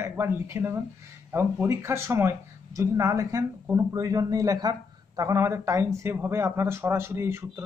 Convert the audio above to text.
একবার লিখে নেবেন এবং পরীক্ষার সময় যদি না লেখেন, কোনো প্রয়োজন নেই লেখার, তখন আমাদের টাইম সেভ হবে। আপনারা সরাসরি এই সূত্র।